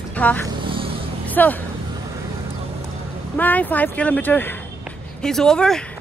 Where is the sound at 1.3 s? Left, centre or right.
Centre.